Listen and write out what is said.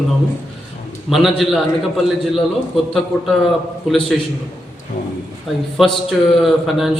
ఉన్నాము. మన జిల్లా అనకాపల్లి జిల్లాలో కొత్తకోట పోలీస్ స్టేషన్లో ఈ ఫస్ట్ ఫైనాన్షియల్.